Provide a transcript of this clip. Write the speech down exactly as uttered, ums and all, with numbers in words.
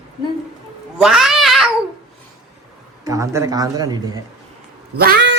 കാന്തര കാന്തര കണ്ടിട്ടേ.